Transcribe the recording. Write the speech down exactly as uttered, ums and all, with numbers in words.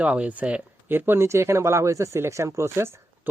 দেওয়া হয়েছে। এরপর নিচে এখানে বলা হয়েছে সিলেকশন প্রসেস।